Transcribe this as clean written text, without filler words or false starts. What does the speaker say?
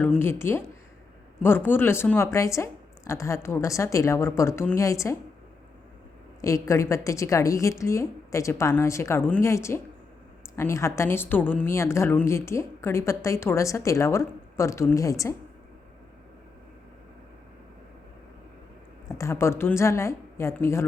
घालून घेते आहे. भरपूर लसूण वापरायचा आहे. आता हा थोडासा तेलावर परतून घ्यायचा आहे. एक कढीपत्त्याची काडी घेतली आहे, त्याचे पानं असे काढून घ्यायचे आणि हातानेच तोडून मी यात घालून घेते आहे. कढीपत्ताही थोडासा तेलावर परतून घ्यायचा आहे. आता हा परतून झाला आहे, यात मी घालून.